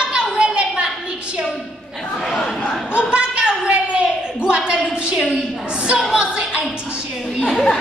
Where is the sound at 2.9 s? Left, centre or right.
Centre.